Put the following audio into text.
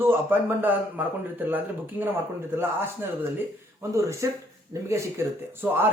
Appointment ಮಾಡ್ಕೊಂಡಿರ್ತಿರಲ್ಲ, ಅಂದ್ರೆ booking ಮಾಡ್ಕೊಂಡಿರ್ತಿರಲ್ಲ, ಆ ಸಂದರ್ಭದಲ್ಲಿ ಒಂದು ರಿಸಿಪ್ಟ್ ನಿಮಗೆ ಸಿಕ್ಕಿರುತ್ತೆ. ಸೊ ಆ